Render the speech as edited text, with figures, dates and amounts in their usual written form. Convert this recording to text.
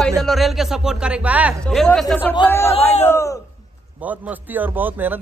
इधर रेल के सपोर्ट करे बा, रेल के सपोर्ट करे भाई लोग। बहुत मस्ती और बहुत मेहनत।